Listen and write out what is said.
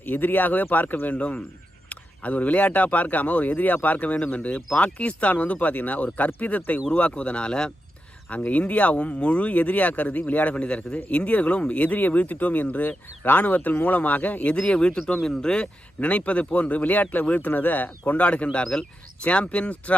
எதிரியாகவே பார்க்க வேண்டும், அது ஒரு விளையாட்டாக பார்க்காம ஒரு எதிரியாக பார்க்க வேண்டும் என்று பாகிஸ்தான் வந்து பார்த்திங்கன்னா ஒரு கற்பிதத்தை உருவாக்குவதனால அங்கே இந்தியாவும் முழு எதிரியாக கருதி விளையாட வேண்டியதாக இருக்குது. இந்தியர்களும் எதிரியை வீழ்த்திட்டோம் என்று இராணுவத்தின் மூலமாக எதிரியை வீழ்த்திட்டோம் என்று நினைப்பது போன்று விளையாட்டில் வீழ்த்தினதை கொண்டாடுகின்றார்கள். சாம்பியன்ஸ்.